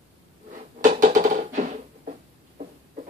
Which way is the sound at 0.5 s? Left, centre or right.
Right.